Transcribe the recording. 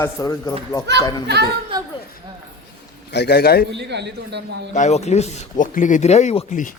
सरोज करत blog channel मध्ये. काय काय काय काय वकलीस वकली काहीतरी आहे वकली.